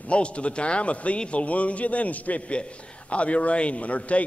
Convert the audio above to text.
Most of the time, a thief will wound you, then strip you of your raiment, or take